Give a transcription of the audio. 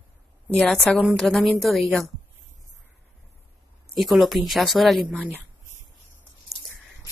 Y ahora está con un tratamiento de hígado. Y con los pinchazos de la leishmania.